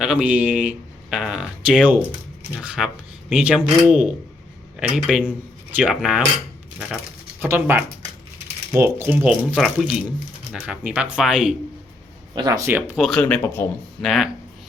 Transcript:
แล้วก็มี เจลนะครับ มีแชมพู อันนี้เป็นเจลอาบน้ำนะครับ cotton bud หมวกคลุมผมสำหรับผู้หญิงนะครับ มีปลั๊กไฟ ไว้สำหรับเสียบพวกเครื่องไดร์เป่าผมนะฮะ